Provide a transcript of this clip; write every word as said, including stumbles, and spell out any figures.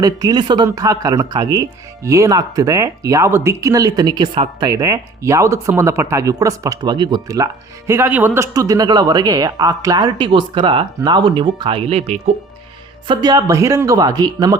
ತಿಳಿಸದಂತಹ ಕಾರಣಕ್ಕಾಗಿ ಏನಾಗ್ತಿದೆ, ಯಾವ ದಿಕ್ಕಿನಲ್ಲಿ ತನಿಖೆ ಸಾಗ್ತಾ ಇದೆ, ಯಾವುದಕ್ಕೆ ಸಂಬಂಧಪಟ್ಟ ಹಾಗೆಯೂ ಕೂಡ ಸ್ಪಷ್ಟವಾಗಿ ಗೊತ್ತಿಲ್ಲ. ಹೀಗಾಗಿ ಒಂದಷ್ಟು ದಿನಗಳವರೆಗೆ ಆ ಕ್ಲಾರಿಟಿಗೋಸ್ಕರ ನಾವು ನೀವು ಕಾಯಲೇಬೇಕು. ಸದ್ಯ ಬಹಿರಂಗವಾಗಿ ನಮ್ಮ.